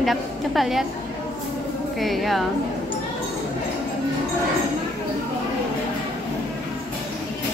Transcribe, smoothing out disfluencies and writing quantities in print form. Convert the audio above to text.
Coba lihat. Oke, ya.